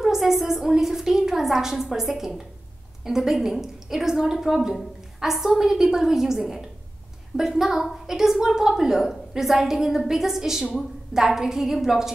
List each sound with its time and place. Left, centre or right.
0.0 s a woman's voice: centre